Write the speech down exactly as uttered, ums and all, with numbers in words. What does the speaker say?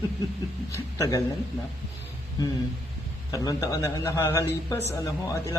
Tagal na na. Hmm. Tatlong taon na ang nakakalipas, ano ho, at ilang